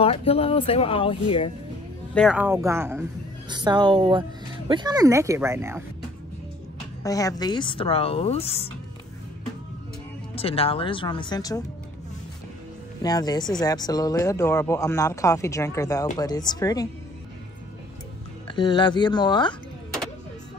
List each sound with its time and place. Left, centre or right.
0.0 s speech: centre
2.1 s a woman's voice: centre
7.0 s speech: centre
10.3 s speech: centre
13.0 s speech: centre
18.5 s speech: centre